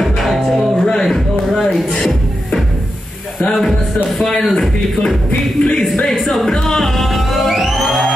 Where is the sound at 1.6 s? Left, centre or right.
Centre.